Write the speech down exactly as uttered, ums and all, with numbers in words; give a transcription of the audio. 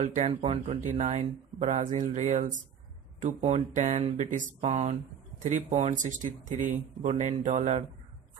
ten point two nine Brazil reals, two point ten British pound, three point six three Brunei dollar.